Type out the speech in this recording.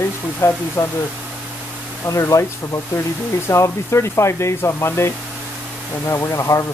We've had these under lights for about 30 days now. It'll be 35 days on Monday, and we're going to harvest.